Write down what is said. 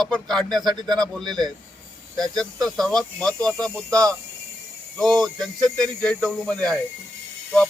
आपण काढण्यासाठी त्यांना बोललेले आहेत. त्याच्यानंतर सर्वात महत्त्वाचा मुद्दा जो जंक्शन त्यांनी JW मध्ये आहे तो.